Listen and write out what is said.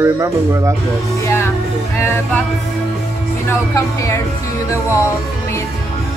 Remember where that was. Yeah, but compared to the one in